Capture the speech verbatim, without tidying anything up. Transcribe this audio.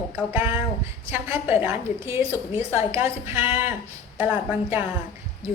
หกเก้าเก้า ช่างพัดเปิดร้านอยู่ที่สุขุมวิทซอย เก้าสิบห้า ตลาดบางจากอยู่